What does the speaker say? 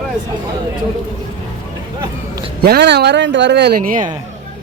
எங்க நான் வரேன்ட்டு வரவே இல்லை நீ.